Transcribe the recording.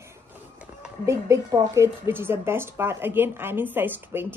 Big, big pocket, which is the best part. Again, I'm in size 20.